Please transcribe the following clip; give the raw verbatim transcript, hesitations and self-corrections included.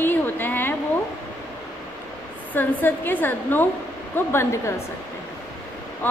होते हैं वो संसद के सदनों को बंद कर सकते हैं।